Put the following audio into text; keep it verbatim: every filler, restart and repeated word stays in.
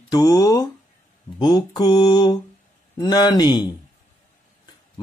Itu buku Nani.